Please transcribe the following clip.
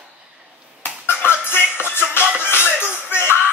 My dick with your mother's lip. Stupid.